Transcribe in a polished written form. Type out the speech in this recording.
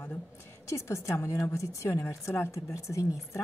Ci spostiamo di una posizione verso l'alto e verso sinistra.